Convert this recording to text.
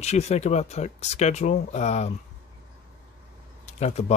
You think about the schedule at the